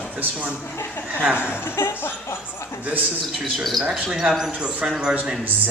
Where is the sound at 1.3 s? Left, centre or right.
Left.